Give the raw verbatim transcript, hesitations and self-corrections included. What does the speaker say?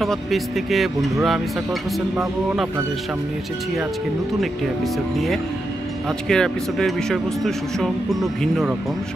Page থেকে বন্ধুরা, আমি সাখাওয়াত হোসেন বাবন আপনাদের সামনে এসেছি আজকে নতুন একটি এপিসোড নিয়ে। আজকের এপিসোডের বিষয়বস্তু সুসম্পূর্ণ ভিন্ন রকম।